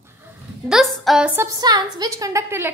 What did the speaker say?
This substance which conduct